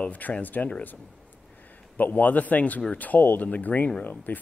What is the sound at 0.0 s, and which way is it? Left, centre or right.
Speech, left.